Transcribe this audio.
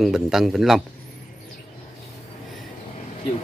Bình Tân, Vĩnh Long. Chiều.